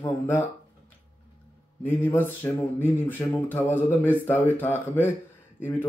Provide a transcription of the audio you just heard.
თქმა უნდა, ნინიმ შემომთავაზა და მეც დავეთანხმე, იმიტომ.